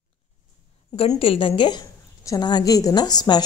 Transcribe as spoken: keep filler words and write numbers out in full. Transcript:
ಗಂಟಿಲ್ದಂಗೆ ಚೆನ್ನಾಗಿ ಇದನ್ನು ಸ್ಮ್ಯಾಶ್.